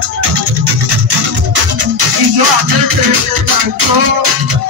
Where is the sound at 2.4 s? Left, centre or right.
Right.